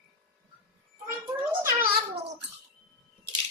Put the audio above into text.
তোমার 2 মিনিট, আমার 1 মিনিট।